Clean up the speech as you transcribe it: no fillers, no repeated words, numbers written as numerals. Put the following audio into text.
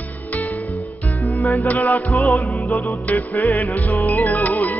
Mentre racconto tutte 'e pene soje,